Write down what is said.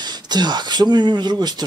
Так, что мы имеем с другой стороны?